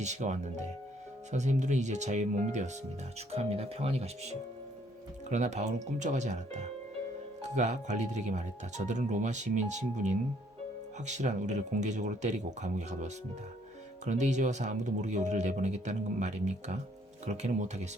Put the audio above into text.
지시가 왔는데 선생님들은 이제 자유의 몸이 되었습니다. 축하합니다. 평안히 가십시오. 그러나 바울은 꿈쩍하지 않았다. 그가 관리들에게 말했다. 저들은 로마 시민 신분인 확실한 우리를 공개적으로 때리고 감옥에 가두었습니다. 그런데 이제 와서 아무도 모르게 우리를 내보내겠다는 건 말입니까? 그렇게는 못하겠습니다.